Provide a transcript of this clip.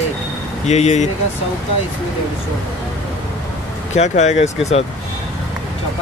ये 100 का, इसमें 150। क्या खाएगा इसके साथ?